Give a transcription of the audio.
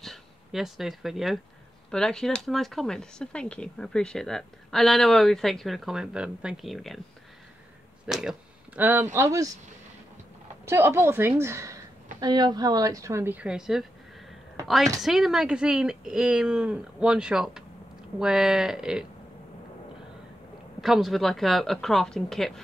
Yesterday's video, but actually left a nice comment, so thank you. I appreciate that. And I know I would thank you in a comment, but I'm thanking you again. So there you go. I bought things, and you know how I like to try and be creative. I'd seen a magazine in one shop where it comes with like a crafting kit.